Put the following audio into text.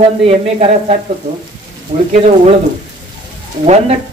ಒಂದು ಎಮ್ಮೆ ಕರ ಸತ್ತು, ಉಳ್ಕಿದು ಉಳಿದು ಒಂದು.